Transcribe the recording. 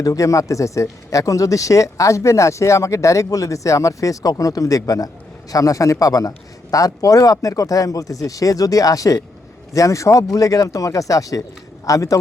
ঢুকে মারতে চাইছে। এখন যদি সে আসবে না, সে আমাকে ডাইরেক্ট বলে দিচ্ছে আমার ফেস কখনো তুমি দেখবে না, সামনাসামনি পাবা না। তারপরেও আপনার কথায় আমি বলতেছি, সে যদি আসে যে আমি সব ভুলে গেলাম তোমার কাছে আসে, আমি তখন।